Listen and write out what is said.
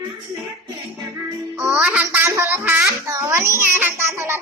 อ๋อทำตามโทรทัศน์ อ๋อ นี่ไงทำตามโทร